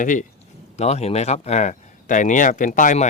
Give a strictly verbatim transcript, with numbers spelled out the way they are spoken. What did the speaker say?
พี่ เนาะเห็นไหมครับอ่าแต่เนี้ยเป็นป้ายใหม่